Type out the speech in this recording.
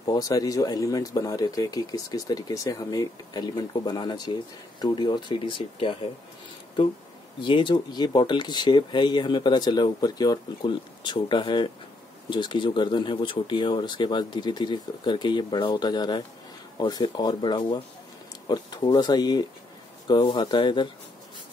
बहुत सारी जो एलिमेंट्स बना रहे थे कि किस किस तरीके से हमें एलिमेंट को बनाना चाहिए, 2D और 3D shape क्या है। तो ये जो ये बॉटल की शेप है ये हमें पता चला ऊपर की ओर बिल्कुल छोटा है, जो इसकी जो गर्दन है वो छोटी है, और उसके बाद धीरे धीरे करके ये बड़ा होता जा रहा है और फिर और बड़ा हुआ और थोड़ा सा ये कर्व आता है इधर।